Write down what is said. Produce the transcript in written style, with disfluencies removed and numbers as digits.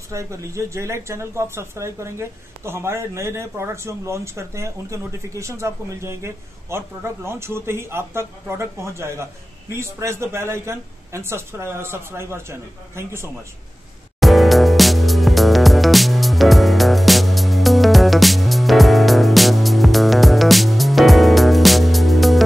Subscribe कर लीजिए। जेलाइट channel को आप सब्सक्राइब करेंगे तो हमारे नए नए प्रोडक्ट्स जो हम लॉन्च करते हैं उनके नोटिफिकेशंस आपको मिल जाएंगे और प्रोडक्ट लॉन्च होते ही आप तक प्रोडक्ट पहुंच जाएगा। Please press the bell icon and subscribe our channel. Thank you so much.